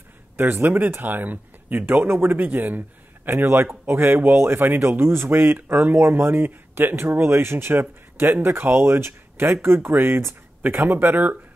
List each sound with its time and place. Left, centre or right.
0.4 s speech: right
3.3 s speech: right